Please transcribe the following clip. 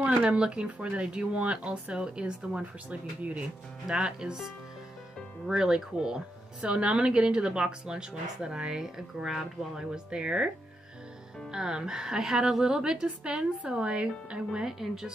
One I'm looking for that I do want also is the one for Sleeping Beauty. That is really cool. So now I'm going to get into the BoxLunch ones that I grabbed while I was there. I had a little bit to spend, so I went and just